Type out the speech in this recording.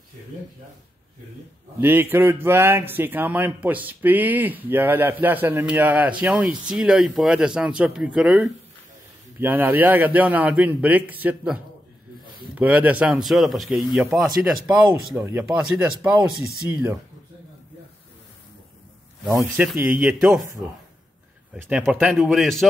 Les creux de vague, c'est quand même pas si pire. Il y aura la place à l'amélioration. Ici, là, il pourrait descendre ça plus creux. Puis en arrière, regardez, on a enlevé une brique ici, là. Il pourrait descendre ça, là, parce qu'il n'y a pas assez d'espace, là. Il n'y a pas assez d'espace ici, là. Donc ici, il étouffe, là. C'est important d'ouvrir ça.